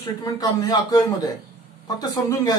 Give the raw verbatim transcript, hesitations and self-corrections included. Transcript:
Statement काम नाही, अकरावीमध्ये आहे. फक्त समजून घ्या.